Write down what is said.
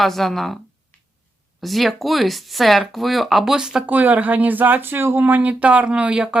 З якоюсь церквою або з такою організацією гуманітарною, яка